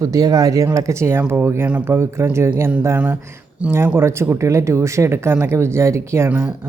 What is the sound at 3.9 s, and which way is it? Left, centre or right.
Speech, right.